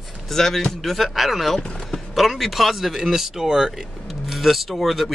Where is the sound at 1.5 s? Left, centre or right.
Centre.